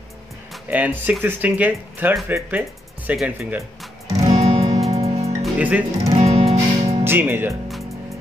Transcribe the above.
And sixth string के third freight पे second finger. This is G major.